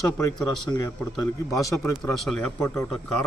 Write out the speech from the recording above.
ప్రయుక్త రాష్ట్రంగా ఏర్పడటానికి, భాషా ప్రయుక్త రాష్ట్రాలు ఏర్పాటు అవటానికి కారణం.